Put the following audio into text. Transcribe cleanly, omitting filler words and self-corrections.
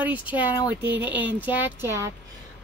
Channel with Dana and Jack Jack.